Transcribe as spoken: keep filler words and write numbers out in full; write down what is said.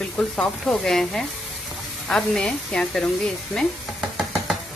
बिल्कुल सॉफ्ट हो गए हैं। अब मैं क्या करूँगी, इसमें।